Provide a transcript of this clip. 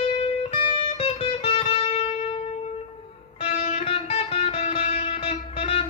(no speech)